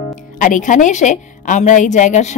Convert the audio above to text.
আর এখানে এসে আমরা এই জায়গার